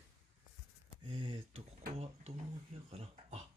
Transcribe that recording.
ここはどの部屋かな。あ、